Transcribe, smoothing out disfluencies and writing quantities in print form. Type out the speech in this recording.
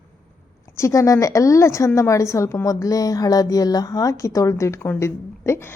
ಚಿಕನನ್ನು ಎಲ್ಲ ಚೆಂದ ಮಾಡಿ ಸ್ವಲ್ಪ ಮೊದಲೇ ಹಳದಿ ಎಲ್ಲ ಹಾಕಿ ತೊಳೆದಿಟ್ಕೊಂಡಿದ್ದೆ.